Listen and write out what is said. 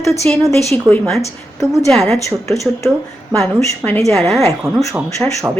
তো চেনো দেশি কই মাছ, তবু যারা ছোট্ট ছোট্ট মানুষ, মানে যারা এখনও সংসার সবে।